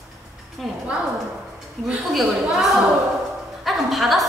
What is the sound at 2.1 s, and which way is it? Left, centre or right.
A woman's voice, centre.